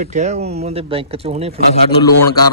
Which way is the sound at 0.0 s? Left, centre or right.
Right.